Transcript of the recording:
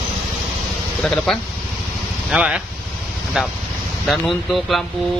Kita ke depan, nyala ya, mantap. Dan untuk lampu